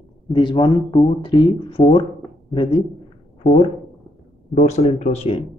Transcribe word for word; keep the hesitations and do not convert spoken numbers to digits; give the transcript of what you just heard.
These one, two, three, four, the four dorsal interossei.